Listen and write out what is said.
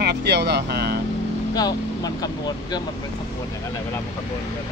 5 เที่ยวต่อหา ก็มันคำนวณก็มันเป็นคำนวณอย่างนั้นแหละเวลามันคำนวณ